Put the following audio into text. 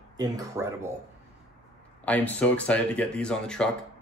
Incredible. I am so excited to get these on the truck.